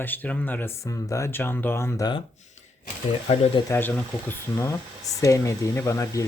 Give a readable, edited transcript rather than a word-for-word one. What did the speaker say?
Arkadaşlarımın arasında Can Doğan da aloe deterjanın kokusunu sevmediğini bana bir